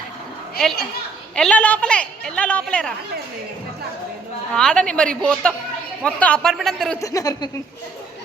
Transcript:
Yellow లోపలే, yellow లోపలేరా. ఆడని మరి మొత్తం మొత్తం అపార్ట్మెంట్ అని తిరుగుతున్నారు.